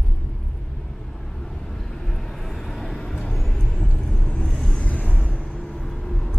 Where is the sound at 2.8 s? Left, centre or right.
Centre; by 5.2 s left.